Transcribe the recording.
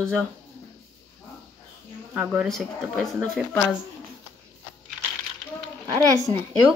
Ó. Agora esse aqui tá parecendo a Fepasa. Parece, né? Eu